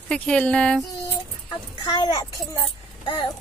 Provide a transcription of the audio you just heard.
पे खेलना है। अब खाना खेलना।